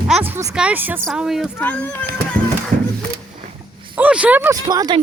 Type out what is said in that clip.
Я спускаюся самий останній. Уже без падань.